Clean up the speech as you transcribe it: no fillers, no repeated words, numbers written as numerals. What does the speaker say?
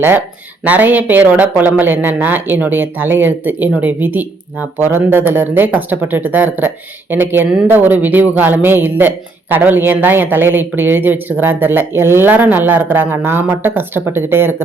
நிறைய பேரோட புலம்பல் என்னென்னா, என்னுடைய தலையெழுத்து, என்னுடைய விதி, நான் பிறந்ததுலேருந்தே கஷ்டப்பட்டுட்டு தான் இருக்கிறேன். எனக்கு எந்த ஒரு விடிவு காலமே இல்லை. கடவுள் ஏன் தான் என் தலையில் இப்படி எழுதி வச்சிருக்கிறான்னு தெரில. எல்லாரும் நல்லா இருக்கிறாங்க, நான் மட்டும் கஷ்டப்பட்டுக்கிட்டே இருக்கிறேன்.